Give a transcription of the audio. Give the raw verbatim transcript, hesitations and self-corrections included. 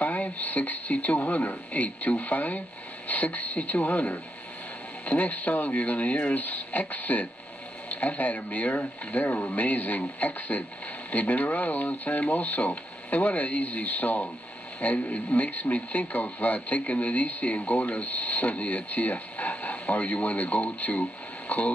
Five six two hundred, eight two five, six two hundred. The next song you're gonna hear is Exit. I've had them here. They're amazing. Exit. They've been around a long time also. And what an easy song. And it makes me think of uh, taking it easy and going to Sunny Atia. Or you wanna go to close.